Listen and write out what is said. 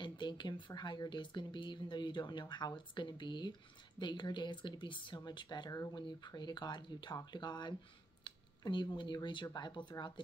And thank Him for how your day is going to be, even though you don't know how it's going to be, that your day is going to be so much better when you pray to God and you talk to God. And even when you read your Bible throughout the